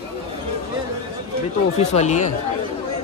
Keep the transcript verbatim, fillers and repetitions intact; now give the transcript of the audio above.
ये तो ऑफिस वाली है।